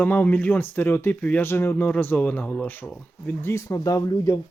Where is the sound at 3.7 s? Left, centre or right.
Left.